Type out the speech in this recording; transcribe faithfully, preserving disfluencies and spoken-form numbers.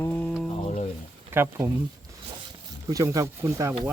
เอาเลย ครับผม ผู้ชมครับคุณตาบอกว่า